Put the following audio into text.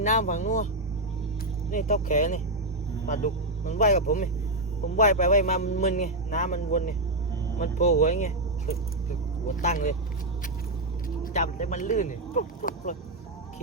น้ำฝั่งนู้น นี่เท่าแขนนี่ ปลาดุกมันว่ายกับผมนี่ ผมว่ายไปว่ายมามันมึนไงน้ำมันวนไง มันโผล่หัวไง หัวตั้งเลย จับแต่มันลื่นเนี่ย